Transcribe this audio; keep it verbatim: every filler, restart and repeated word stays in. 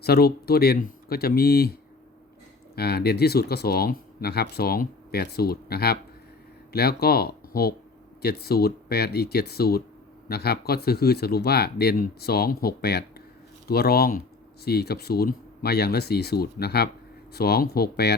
สรุปตัวเด่นก็จะมี เด่นที่สุดก็สองนะครับสอง แปดสูตรนะครับ แล้วก็หก เจ็ดสูตรแปดอีกเจ็ดสูตรนะครับก็คือสรุปว่าเด่นสอง หก แปด ตัวรองสี่กับศูนย์มาอย่างละสี่สูตรนะครับสอง หก แปด